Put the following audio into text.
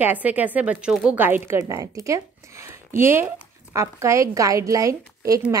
कैसे कैसे बच्चों को गाइड करना है, ठीक है। ये आपका एक गाइडलाइन, एक।